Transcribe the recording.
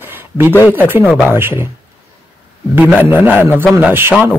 بداية 2024، بما أننا نظمنا الشان.